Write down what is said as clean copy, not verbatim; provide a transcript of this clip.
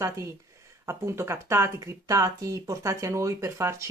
Stati appunto captati, criptati, portati a noi per farci